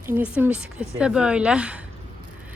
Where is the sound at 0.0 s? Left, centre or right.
Centre.